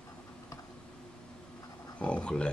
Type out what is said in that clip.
Ongelijk.